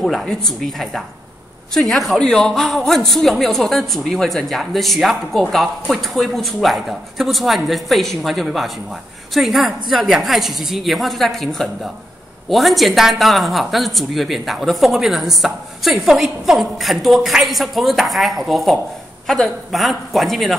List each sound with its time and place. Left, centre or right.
0.0 s speech: centre